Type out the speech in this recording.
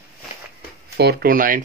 429.